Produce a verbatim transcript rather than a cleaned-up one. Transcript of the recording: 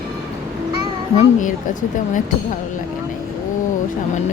আমার মেয়ের কাছে তেমন একটা ভালো লাগে নাই, ও সামান্য।